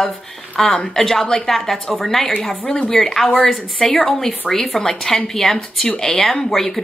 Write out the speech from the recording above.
A job like that that's overnight, or you have really weird hours, and say you're only free from like 10 p.m. to 2 a.m. where you could